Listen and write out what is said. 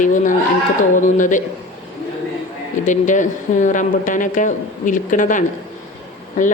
എന്നാണ് എനിക്ക് തോന്നുന്നത്. ഇതിന്റെ റംബുട്ടാനൊക്കെ വിൽക്കുന്നതാണ്. നല്ല.